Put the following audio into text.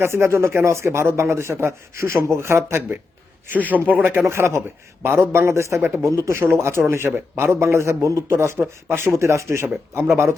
হাসিনার জন্য কেন আজকে ভারত বাংলাদেশ একটা সুসম্পর্ক খারাপ থাকবে? সুসম্পর্কটা কেন খারাপ হবে? ভারত বাংলাদেশ থাকবে একটা বন্ধুত্ব সুলভ আচরণ হিসেবে, ভারত বাংলাদেশ থাকবে বন্ধুত্ব রাষ্ট্র, পার্শ্ববর্তী রাষ্ট্র হিসাবে। আমরা ভারত।